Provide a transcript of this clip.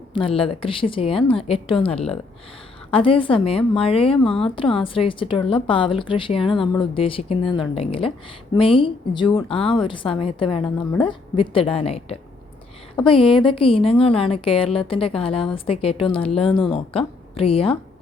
നല്ലത്, കൃഷി ചെയ്യാൻ ഏറ്റവും നല്ലത്. അതേസമയം മഴയെ മാത്രം ആശ്രയിച്ചിട്ടുള്ള പാവൽ കൃഷിയാണ് നമ്മൾ ഉദ്ദേശിക്കുന്നതെന്നുണ്ടെങ്കിൽ മെയ്, ജൂൺ ആ ഒരു സമയത്ത് വേണം നമ്മൾ വിത്തിടാനായിട്ട്. അപ്പോൾ ഏതൊക്കെ ഇനങ്ങളാണ് കേരളത്തിന്റെ കാലാവസ്ഥയ്ക്ക് ഏറ്റവും നല്ലതെന്ന് നോക്കാം. പ്രിയ,